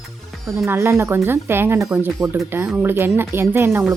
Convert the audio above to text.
கொஞ்சம் நல்லெண்ணெய் கொஞ்சம் தேங்காய் எண்ணெய் கொஞ்சம் போட்டுக்கிட்டேன். உங்களுக்கு எந்த எண்ணெய் உங்களுக்கு.